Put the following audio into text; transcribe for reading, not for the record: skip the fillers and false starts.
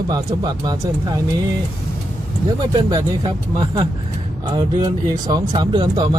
บาทสมบัติมาเส้นทางนี้ ยังไม่เป็นแบบนี้ครับมา เดือนอีก2-3 เดือนต่อมา